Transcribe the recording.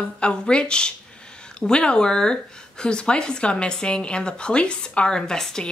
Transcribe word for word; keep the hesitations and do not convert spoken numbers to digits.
A rich widower whose wife has gone missing and the police are investigating.